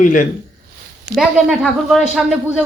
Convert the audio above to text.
হইলেন। ব্যাগে না, ঠাকুর ঘরের সামনে পুজো।